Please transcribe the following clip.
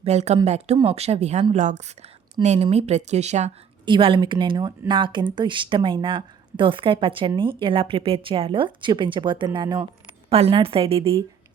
Welcome back to Moksha Vihaan vlogs. నేను మీ ప్రత్యూష. ఇవాళ మీకు నేను నాకెంతో ఇష్టమైన దోసకాయ పచ్చడిని ఎలా ప్రిపేర్ చేయాలో చూపించబోతున్నాను. పల్నాడు సైడ్ ఇది.